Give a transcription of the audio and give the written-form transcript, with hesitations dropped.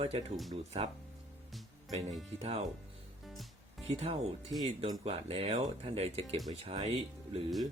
ก็จะถูกดูดซับ ไปในขี้เถ้า ขี้เถ้าที่โดนกวาดแล้วท่านใดจะเก็บไว้ใช้หรือ